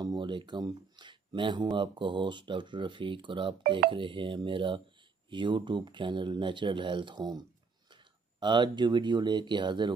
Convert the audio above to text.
वालेकुम। मैं हूं आपका होस्ट डॉक्टर रफ़ीक और आप देख रहे हैं मेरा YouTube channel natural health home. आज जो वीडियो लेके हाज़िर।